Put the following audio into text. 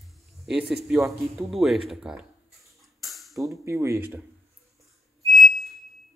Esses pio aqui tudo extra, cara. Tudo pio extra.